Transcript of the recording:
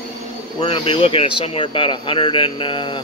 We're going to be looking at somewhere about 100 and